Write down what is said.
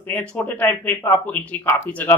हैं। छोटे time frame पर आपको एंट्री काफी जगह।